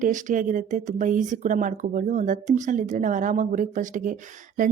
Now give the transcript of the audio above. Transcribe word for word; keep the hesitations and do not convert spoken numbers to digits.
ಟೇಸ್ಟಿಯಾಗಿರುತ್ತೆ, ತುಂಬ ಈಸಿ ಕೂಡ ಮಾಡ್ಕೋಬೋದು. ಒಂದು ಹತ್ತು ನಿಮಿಷದಲ್ಲಿದ್ದರೆ ನಾವು ಆರಾಮಾಗಿ ಬ್ರೇಕ್ಫಾಸ್ಟಿಗೆ, ಲಂಚ್.